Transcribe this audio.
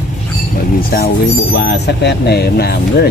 Bởi vì sao cái bộ ba sắc nét này em làm rất là.